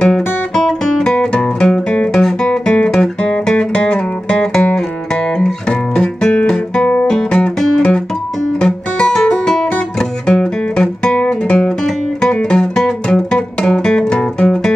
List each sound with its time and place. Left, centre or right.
0.0 s music: centre
3.0 s music: centre
8.5 s guitar: centre
10.3 s music: centre